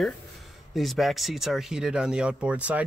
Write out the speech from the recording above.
These back seats are heated on the outboard side.